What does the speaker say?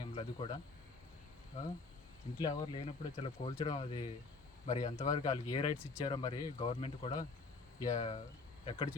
అది కూడా ఇంట్లో ఎవరు లేనప్పుడు చాలా కూల్చడం అది మరి ఎంతవరకు వాళ్ళకి ఏ రైట్స్ ఇచ్చారో మరి గవర్నమెంట్ కూడా ఎక్కడ.